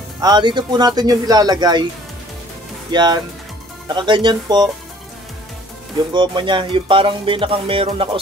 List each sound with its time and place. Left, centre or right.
0.2 s music: centre
2.9 s speech: centre
3.9 s music: centre
6.1 s music: centre